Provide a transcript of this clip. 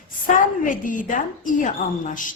Sen ve Didem iyi anlaştınız.